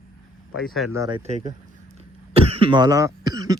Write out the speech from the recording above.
بھائی شیلر آ ایتھے اک مالا۔